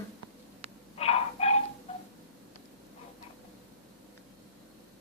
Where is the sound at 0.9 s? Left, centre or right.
Left.